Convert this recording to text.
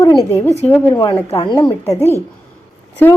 தேவி சிவபெருமானுக்கு அன்னமிட்டதில்.